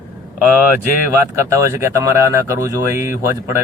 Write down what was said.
જે વાત કરતા હોય છે કે તમારે આ ના કરવું જોઈએ, એ હોજ પડે.